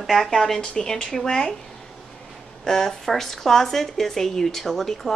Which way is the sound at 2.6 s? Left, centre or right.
Centre.